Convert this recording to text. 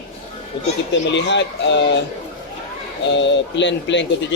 Untuk kita melihat plan-plan.